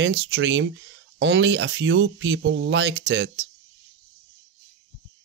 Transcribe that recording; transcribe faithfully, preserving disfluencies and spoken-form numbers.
Mainstream, only a few people liked it.